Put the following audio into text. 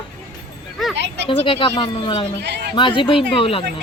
कसं काय का मामा लागणार? माझी बहीण भाऊ लागणार.